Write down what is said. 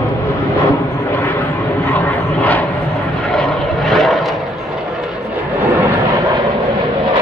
(no speech)